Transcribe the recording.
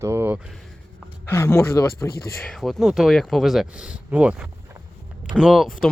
То може, до вас приїдуть. От, ну то як повезе. Вот. Но в тому.